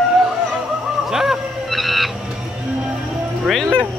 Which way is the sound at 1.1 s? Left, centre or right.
Centre.